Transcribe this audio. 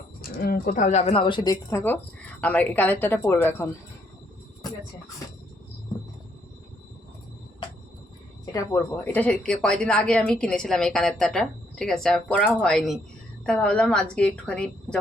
কোথাও যাবে না, অবশ্যই দেখতে থাকো। আমার এই কানেরটা পরবো এখন, ঠিক আছে? এটা পরবো। এটা কয়েকদিন আগে আমি কিনেছিলাম এই কানেরটাটা, ঠিক আছে? আর পরা হয়নি, তা ভাবলাম আজকে একটুখানি।